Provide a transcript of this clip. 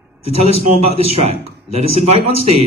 To tell us more about this track, let us invite on stage.